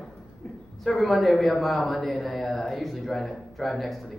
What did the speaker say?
So every Monday we have Mile Monday, and I usually drive next to the